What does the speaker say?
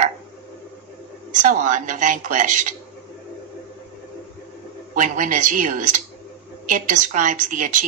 So on the vanquished. When win is used, it describes the achievement.